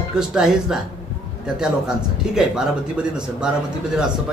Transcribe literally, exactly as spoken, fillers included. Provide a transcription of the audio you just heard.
कष्ट आहेच ना त्या त्या लोकांचा. ठीक आहे, बारामतीमध्ये नसेल, बारामतीमध्ये रासपा.